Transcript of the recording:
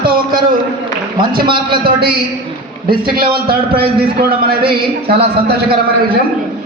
ఒక్కరు మంచి మార్కులతోటి district level third prize తీసుకోవడం అనేది చాలా సంతోషకరమైన విషయం.